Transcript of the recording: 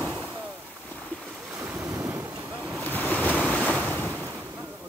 (no speech)